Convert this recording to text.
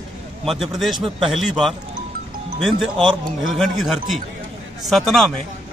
मध्य प्रदेश में पहली बार विंध्य और बुंदेलखंड की धरती सतना में।